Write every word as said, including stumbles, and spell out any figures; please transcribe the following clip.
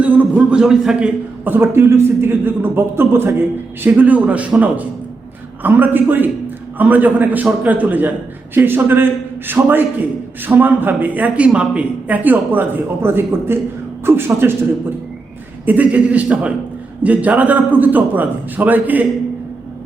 কোনো ভুল বোঝাবুঝি থাকে অথবা টিউলিপ সিদ্দিকের যদি কোনো বক্তব্য থাকে, সেগুলিও ওনার শোনা উচিত। আমরা কি করি? আমরা যখন একটা সরকার চলে যায়, সেই সরকারের সবাইকে সমানভাবে একই মাপে একই অপরাধে অপরাধী করতে খুব সচেষ্ট হয়ে পড়ি। এতে যে জিনিসটা হয় যে যারা যারা প্রকৃত অপরাধী সবাইকে।